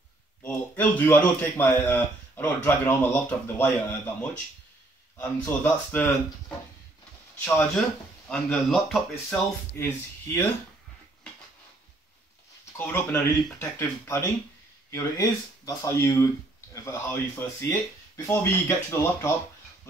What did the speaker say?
But it'll do. I don't drag around my laptop with the wire that much. And so that's the charger, and the laptop itself is here, covered up in a really protective padding. Here it is. That's how you first see it. Before we get to the laptop,